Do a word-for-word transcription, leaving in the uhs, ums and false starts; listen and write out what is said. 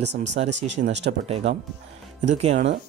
സംസാരശേഷി നഷ്ടപ്പെട്ടേക്കാം. ഇതൊക്കെയാണ്.